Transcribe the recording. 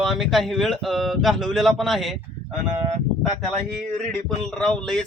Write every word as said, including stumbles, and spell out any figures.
आम्ही काही वेळ अं, घालवलेला पण आहे आणि तात्याला ही रेडी पण राव लय.